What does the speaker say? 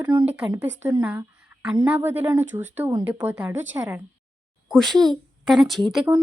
నుండి కనిపిస్తున్న అన్నావదులను చూస్తూ ఉండిపోతాడు చరణ్. ఖుషి తన చేతికి ఉన్న.